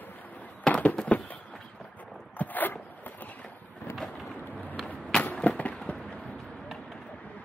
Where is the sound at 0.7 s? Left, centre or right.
Left.